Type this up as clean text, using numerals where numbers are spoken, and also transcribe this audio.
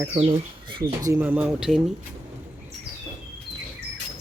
এখনও সূর্যি মামা ওঠেনি।